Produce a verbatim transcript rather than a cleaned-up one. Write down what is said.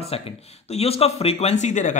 Second. तो ये उसका फ्रीक्वेंसी दे रखा।